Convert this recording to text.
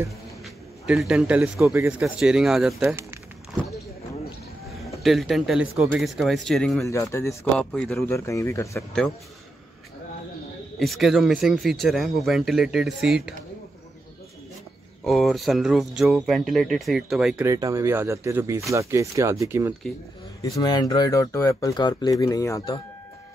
Tilt and telescopic इसका steering आ जाता है। Tilt and telescopic इसका भाई स्टीयरिंग मिल जाता है, जिसको आप इधर उधर कहीं भी कर सकते हो। इसके जो मिसिंग फीचर हैं वो वेंटिलेटेड सीट और सनरूफ। जो वेंटिलेटेड सीट तो भाई क्रेटा में भी आ जाती है, जो 20 लाख की, इसके आधी कीमत की। इसमें Android auto, Apple car play भी नहीं आता।